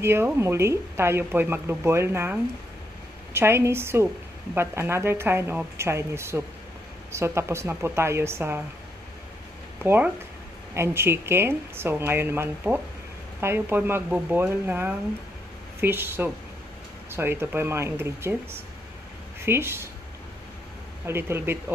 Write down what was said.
Video, muli, tayo po ay magbo-boil ng Chinese soup, but another kind of Chinese soup. So, tapos na po tayo sa pork and chicken. So, ngayon naman po, tayo po ay magbo-boil ng fish soup. So, ito po yung mga ingredients. Fish, a little bit.